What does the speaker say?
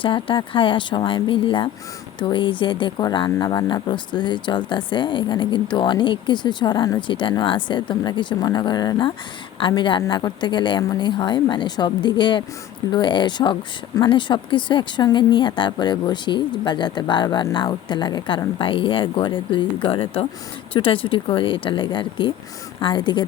চাটা খায়া সময় মিললা। তো এই যে দেখো রান্না বান্না প্রস্তুতি চলতেছে, এখানে কিন্তু অনেক কিছু ছড়ানো ছিটানো আছে, তোমরা কিছু মনে করো না, আমি রান্না করতে গেলে এমনই হয়, মানে সব দিকে সব মানে সব কিছু একসঙ্গে নিয়ে তারপরে বসি, বা যাতে বারবার না উঠতে লাগে, কারণ বাইরে আর ঘরে দুই ঘরে তো ছুটাছুটি করি এটা লেগে আর কি। আর এদিকে।